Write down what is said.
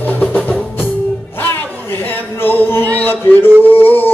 I won't have no luck at all.